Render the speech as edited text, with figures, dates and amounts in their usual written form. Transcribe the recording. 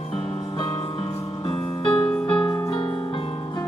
(no speech)